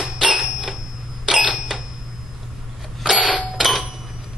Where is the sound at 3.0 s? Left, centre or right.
Centre.